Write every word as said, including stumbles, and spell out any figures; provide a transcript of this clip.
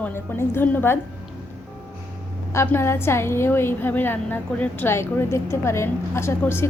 অনেক অনেক ধন্যবাদ। আপনারা চাইলেও এইভাবে রান্না করে ট্রাই করে দেখতে পারেন। আশা করছি।